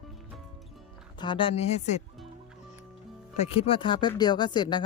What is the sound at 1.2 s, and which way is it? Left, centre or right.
Speech, centre.